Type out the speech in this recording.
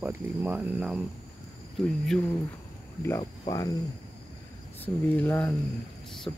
4, 5, 6, 7, 8, 9, 10.